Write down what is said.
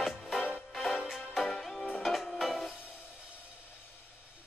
(no speech)